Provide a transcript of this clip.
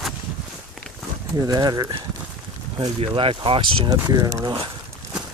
Hear that, or might be a lack of oxygen up here, I don't know.